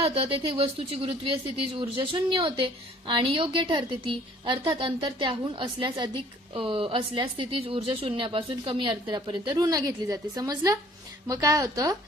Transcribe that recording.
होतं, तेथे वस्तूची गुरुत्वीय स्थितीज ऊर्जा शून्य होते आणि योग्य ठरते ती. अर्थात अंतर त्याहून असल्यास अधिक असल्यास स्थितीज ऊर्जा शून्यापासून कमी अंतरापर्यंत ऋण घेतली जाते. समजलं? मग काय होतं?